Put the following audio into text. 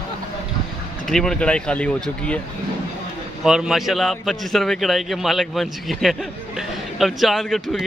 तकरीबन कढ़ाई खाली हो चुकी है और माशाल्लाह आप 25 रुपये कढ़ाई के मालिक बन चुके हैं। अब चांद को ठूके।